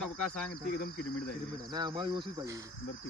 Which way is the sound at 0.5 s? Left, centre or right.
Left.